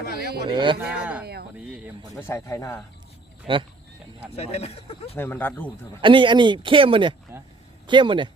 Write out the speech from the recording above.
เออ พอดีเอ็มพอดี ไม่ใส่ไทยหน้า ฮะ แขนหัน ใส่ไทยหน้า ทำไมมันรัดรูปเธอปะ อันนี้เข้มมันเนี่ยเข้มมันเนี่ย